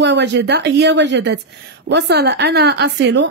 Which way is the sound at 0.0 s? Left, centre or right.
Right.